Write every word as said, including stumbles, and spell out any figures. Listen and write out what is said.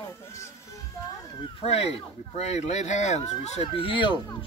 We prayed, we prayed, laid hands, we said, be healed.